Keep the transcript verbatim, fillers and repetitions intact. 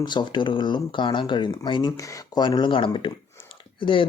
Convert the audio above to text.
സോഫ്റ്റ്വെയറുകളിലും കാണാൻ കഴിയുന്നു, മൈനിങ് കോയിനുകളിലും കാണാൻ പറ്റും. ഇത്.